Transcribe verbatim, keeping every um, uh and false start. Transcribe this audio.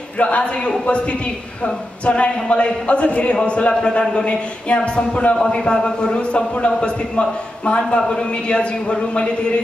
र आज यो उपस्थिति जनाई मलाई अझ धेरै हौसला प्रदान गर्ने यहाँ सम्पूर्ण अभिभावकहरू, सम्पूर्ण उपस्थित महानुभावहरू, मिडियाज्यूहरू, मैले धेरै।